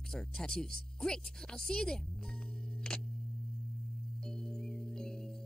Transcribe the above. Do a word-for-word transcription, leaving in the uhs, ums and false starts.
Or tattoos. Great! I'll see you there.